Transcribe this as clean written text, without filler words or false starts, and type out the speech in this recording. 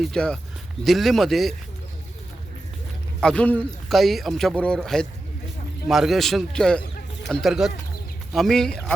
च्या दिल्लीमध्ये अजून काही आमच्याबरोबर आहेत. मार्गदर्शनच्या अंतर्गत आम्ही.